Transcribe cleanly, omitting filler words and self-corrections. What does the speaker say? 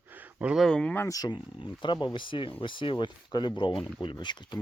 Важливий момент, що треба висіювати калібровану бульбочку. Тому